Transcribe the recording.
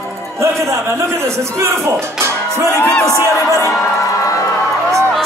Look at that, man. Look at this. It's beautiful. It's really good to see everybody.